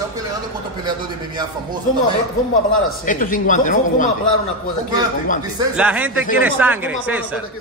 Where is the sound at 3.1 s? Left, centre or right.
Left.